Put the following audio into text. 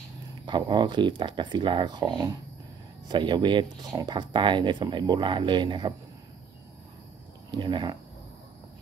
เขาอ้อคือตักกศิลาของ ไสยเวทของภาคใต้ในสมัยโบราณเลยนะครับ เนี่ยนะฮะ